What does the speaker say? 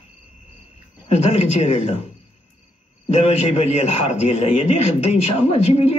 اش دار لك انت يا لاله؟ دابا جايبه لي الحار ديال العيادي، غدا ان شاء الله تجيبي لي.